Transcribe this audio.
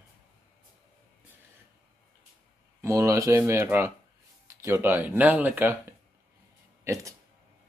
Mulla on sen verran jotain nälkä, että.